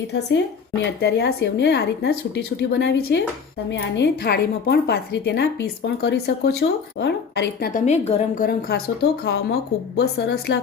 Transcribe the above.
થશે. મેં અત્યારે આ સેવને આ રીતના છૂટી છૂટી બનાવી છે. તમે આને થાળીમાં પણ પાથરી તેના પીસ પણ કરી શકો છો, પણ આ રીતના તમે ગરમ ગરમ ખાશો તો ખાવામાં ખૂબ જ સરસ લાગશે.